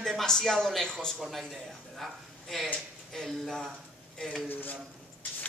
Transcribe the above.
Demasiado lejos con la idea, ¿verdad?